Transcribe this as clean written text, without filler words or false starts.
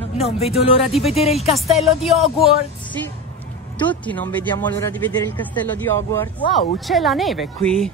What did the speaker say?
Non vedo l'ora di vedere il castello di Hogwarts. Sì, tutti non vediamo l'ora di vedere il castello di Hogwarts. Wow, c'è la neve qui.